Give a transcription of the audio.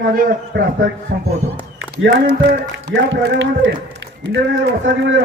माझं प्रास्ताविक संपवतो. यानंतर या प्रभागामध्ये इंदिरानगर वसाहतीमध्ये.